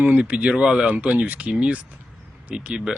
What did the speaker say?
Не підірвали Антонівський міст, який би.